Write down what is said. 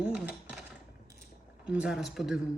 Мови. Ну, зараз подивимося.